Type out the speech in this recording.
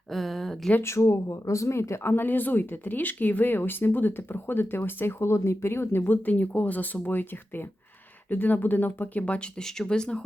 Для чого? Розумієте, аналізуйте трішки, і ви ось не будете проходити ось цей холодний період, не будете нікого за собою тягти. Людина буде навпаки бачити, що ви знаходитеся.